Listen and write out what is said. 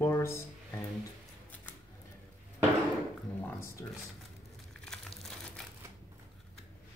Wars and monsters.